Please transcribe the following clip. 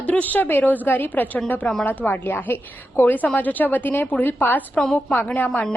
अदृश्य बेरोजगारी प्रचंड प्रमाणात वाढली आहे. कोळी समाजाच्या वतीने पुढील पाच प्रमुख मागण्या मांडण्यात.